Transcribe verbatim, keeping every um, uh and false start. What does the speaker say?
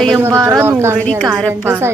പാറ, നൂറടി, കാരപ്പാറ.